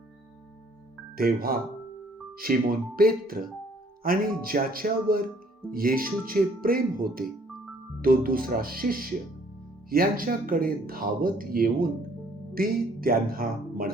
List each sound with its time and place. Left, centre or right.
1.1 s speech: right